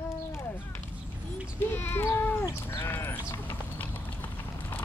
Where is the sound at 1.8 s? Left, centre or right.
Left.